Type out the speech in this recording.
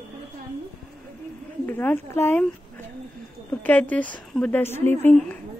Do not climb. Look at this Buddha sleeping.